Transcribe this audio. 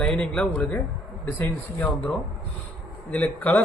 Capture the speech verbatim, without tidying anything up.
லைனிங்கில் உங்களுக்கு டிசைன்ஸிங்காக வந்துடும். இதில் கலர்.